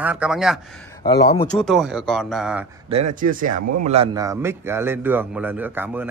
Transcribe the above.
Các bác nhá. Nói một chút thôi, còn đấy là chia sẻ mỗi một lần mic lên đường. Một lần nữa cảm ơn.